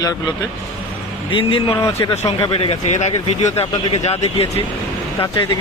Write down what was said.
পিলারগুলোতে। দিন দিন মনে হচ্ছে এটা সংখ্যা বেড়ে গেছে। এর আগের ভিডিওতে আপনাদেরকে যা দেখিয়েছি তার চাইতে।